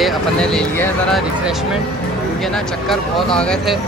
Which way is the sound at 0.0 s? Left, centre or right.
Centre.